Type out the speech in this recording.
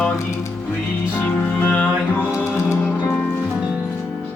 의심 마요.